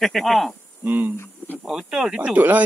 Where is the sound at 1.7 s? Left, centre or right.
Centre.